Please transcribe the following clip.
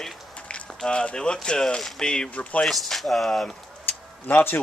They look to be replaced not too